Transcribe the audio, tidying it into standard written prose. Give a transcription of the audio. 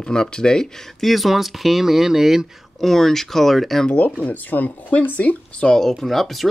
Open up today. These ones came in an orange colored envelope, and it's from Quincy, so I'll open it up. It's